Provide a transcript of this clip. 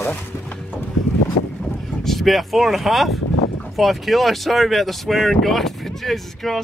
It's about 4.5, 5 kilos. Sorry about the swearing, guys, but Jesus Christ.